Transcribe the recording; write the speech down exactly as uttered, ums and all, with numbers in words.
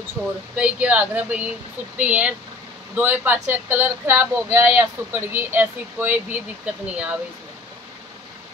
कुछ और। कई के आग्रह भाई सूती है, दोए पाछे कलर खराब हो गया या सुकड़ गई, ऐसी कोई भी दिक्कत नहीं आवे इसमें।